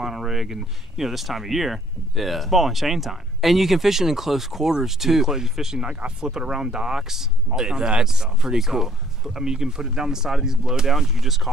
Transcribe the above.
Rig, and you know, this time of year, it's ball and chain time. And you can fish it in close quarters too. You fishing, like I flip it around docks, all kinds of stuff. Pretty cool. I mean, you can put it down the side of these blowdowns. You just caught.